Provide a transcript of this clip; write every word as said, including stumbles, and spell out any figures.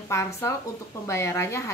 Parcel untuk pembayarannya.